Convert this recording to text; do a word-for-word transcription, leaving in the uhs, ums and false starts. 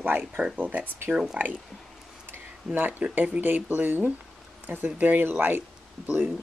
Light purple, that's pure white. Not your everyday blue. That's a very light blue.